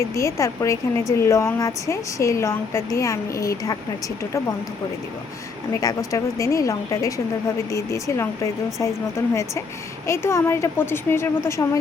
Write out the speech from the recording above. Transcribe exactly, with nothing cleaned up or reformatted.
দিয়ে তারপরে এখানে যে লং আছে সেই লংটা দিয়ে আমি এই ঢাকনার ছিদ্রটা বন্ধ করে দিব। আমি কাগজ টাগজ দিইনি, এই লংটাকে সুন্দরভাবে দিয়ে দিয়েছি। লংটা একদম সাইজ মতন হয়েছে। এই তো আমার এটা পঁচিশ মিনিটের মতো সময়।